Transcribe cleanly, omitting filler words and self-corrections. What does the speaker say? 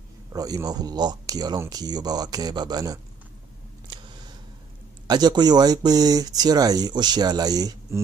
Rahimahullah, kí Ọlọ́run kí ó bá wa kẹ́ bàbá náà. A jẹ́ kó yé wa pé tírà yìí ó ṣe àlàyé.